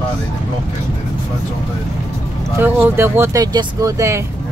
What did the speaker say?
Valley, they block it and then it floods all the So all the water just go there.